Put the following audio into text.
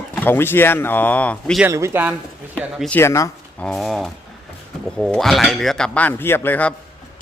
ของวิเชียนอ๋อวิเชียนหรือวิจารณ์ วิเชียน วิเชียนเนาะอ๋อ โอ้โหอะไรเหลือกลับบ้านเพียบเลยครับ